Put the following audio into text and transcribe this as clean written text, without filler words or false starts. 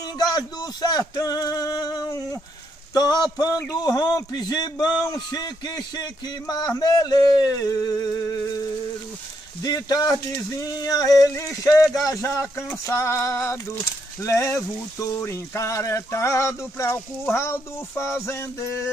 Do sertão, topando rompe, gibão, chique, chique, marmeleiro. De tardezinha ele chega já cansado, leva o touro encaretado pra o curral do fazendeiro.